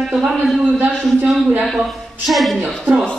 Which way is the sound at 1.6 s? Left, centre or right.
Centre.